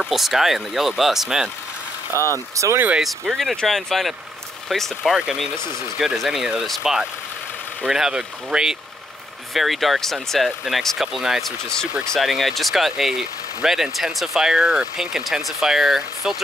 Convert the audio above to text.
Purple sky and the yellow bus, man. So anyways, we're gonna try and find a place to park. I mean, this is as good as any other spot. We're gonna have a great, very dark sunset the next couple of nights, which is super exciting. I just got a red intensifier or pink intensifier filter.